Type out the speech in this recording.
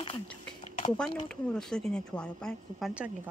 반짝해. 보관용 통으로 쓰기는 좋아요. 그 반짝이가.